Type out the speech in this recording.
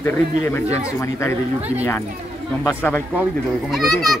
Terribili emergenze umanitarie degli ultimi anni. Non bastava il Covid, dove come vedete